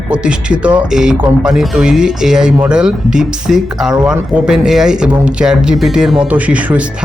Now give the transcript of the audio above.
প্রতিষ্ঠিত এই কোম্পানির তৈরি AI model DeepSeek R1 OpenAI এবং চ্যাটজিপিটির মতো শীর্ষস্থানীয়।